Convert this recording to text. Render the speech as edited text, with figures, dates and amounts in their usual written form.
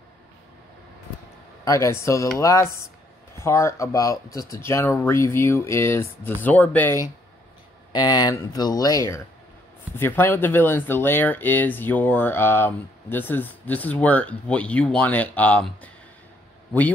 Alright guys, so the last part about just a general review is the Zorbey and the lair. If you're playing with the villains, the lair is your this is where what you want it. What you